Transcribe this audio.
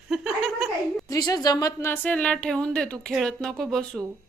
त्रिशा, जमत नसेल ना ठेवून दे, तू खेळत नको बसू.